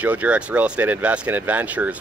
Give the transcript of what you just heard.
Joe Jurek's Real Estate Investing Adventures.